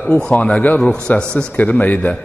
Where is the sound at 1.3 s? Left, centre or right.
Centre.